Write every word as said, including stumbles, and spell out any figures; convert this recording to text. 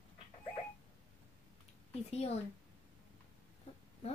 He's healing. No.